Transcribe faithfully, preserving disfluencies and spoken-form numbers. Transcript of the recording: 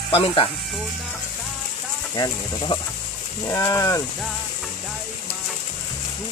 Paminta. Yan, ito po. Yan.